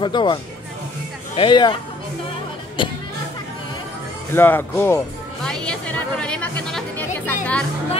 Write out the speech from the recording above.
Faltó, va. Ella. Lo sacó. Ay, ese era el problema, que no las tenía que sacar.